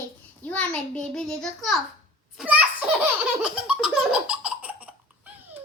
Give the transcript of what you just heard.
You are my baby little clove. Splash!